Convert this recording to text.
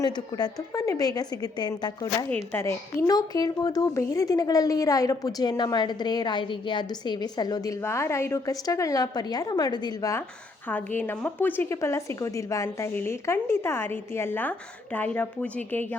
ಅನ್ನೋದು ಕೂಡ ತುಂಬಾ ಬೇಗ ಸಿಗುತ್ತೆ ಅಂತ ಕೂಡ ಹೇಳ್ತಾರೆ. ಇನ್ನು ಕೇಳ್ಬೋದು, ಬೇರೆ ದಿನಗಳಲ್ಲಿ ರಾಯರ ಪೂಜೆಯನ್ನು ಮಾಡಿದ್ರೆ ರಾಯರಿಗೆ ಅದು ಸೇವೆ ಸಲ್ಲೋದಿಲ್ವಾ, ರಾಯರು ಕಷ್ಟಗಳನ್ನ ಪರಿಹಾರ ಮಾಡೋದಿಲ್ವಾ, ಹಾಗೆ ನಮ್ಮ ಪೂಜೆಗೆ ಫಲ ಸಿಗೋದಿಲ್ವಾ ಅಂತ ಹೇಳಿ. ಖಂಡಿತ ಆ ರೀತಿ ಅಲ್ಲ. ರಾಯರ ಪೂಜೆಗೆ.